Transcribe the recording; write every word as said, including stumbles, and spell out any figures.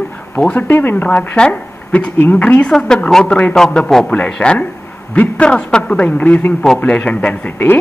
Positive interaction which increases the growth rate of the population with respect to the increasing population density.